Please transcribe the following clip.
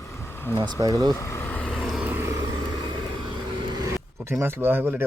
মাছ পাই গ'লো। পুঠি মাছ লোৱা হৈ গ'ল এতিয়া।